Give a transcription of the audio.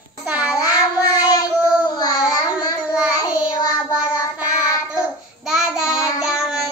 Assalamualaikum warahmatullahi wabarakatuh. Dadah, jangan.